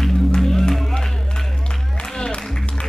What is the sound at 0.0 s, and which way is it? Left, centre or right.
Music, centre.